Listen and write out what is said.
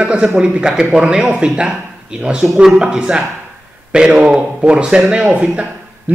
Clase política que por neófita, y no es su culpa quizá, pero por ser neófita,